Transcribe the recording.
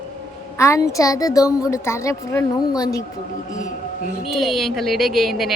ಅಂಚಾದ ದೊಂಬುಡು ತರೆ ಪೂರ ನುಂಗೊಂದಿಪ್ಪುಡು. ಇನಿ ಎಂಕಲ್ ಇಡೆಗೆ ಇಂದೆನೆ.